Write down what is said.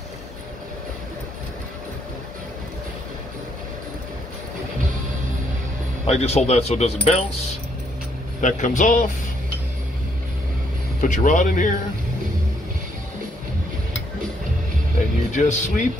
I just hold that so it doesn't bounce. That comes off. Put your rod in here. And you just sweep.